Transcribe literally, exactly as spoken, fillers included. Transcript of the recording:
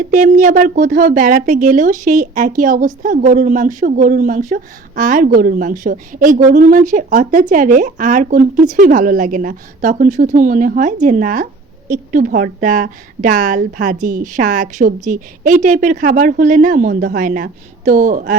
তেমনি আবার কোথাও বেড়াতে গেলেও সেই একই অবস্থা, গরুর মাংস, গরুর মাংস আর গরুর মাংস। এই গরুর মাংসের অত্যাচারে আর কোনো কিছুই ভালো লাগে না। তখন শুধু মনে হয় যে না, একটু ভর্তা, ডাল, ভাজি, শাক, সবজি এই টাইপের খাবার হলে না মন্দ হয় না। তো।